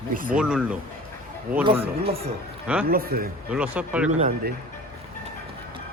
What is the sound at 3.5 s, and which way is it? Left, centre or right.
Speech, centre.